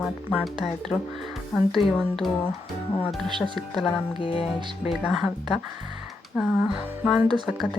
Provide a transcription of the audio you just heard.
ಮಾಡ್ತಾಯಿದ್ರು. ಅಂತೂ ಈ ಒಂದು ಅದೃಷ್ಟ ಸಿಕ್ತಲ್ಲ ನಮಗೆ ಇಷ್ಟು ಬೇಗ ಅಂತ. ನಾನಂತೂ ಸಖತ್.